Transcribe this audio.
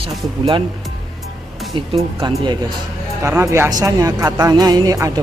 Satu bulan itu ganti ya guys, karena biasanya katanya ini ada.